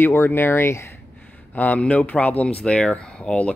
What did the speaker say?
Ordinary. No problems there. All